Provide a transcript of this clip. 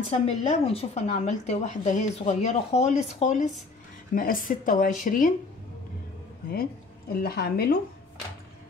نسمي الله ونشوف. أنا عملت واحدة هي صغيرة خالص خالص، مقاس 26 اهي اللي هعمله.